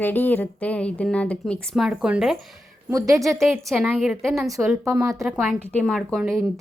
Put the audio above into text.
Ready ಇರುತ್ತೆ. ಇದನ್ನು ಅದಕ್ಕೆ ಮಿಕ್ಸ್ ಮಾಡಿಕೊಂಡ್ರೆ ಮುದ್ದೆ ಜೊತೆ ಇದು ಚೆನ್ನಾಗಿರುತ್ತೆ. ನಾನು ಸ್ವಲ್ಪ ಮಾತ್ರ ಕ್ವಾಂಟಿಟಿ ಮಾಡ್ಕೊಂಡು.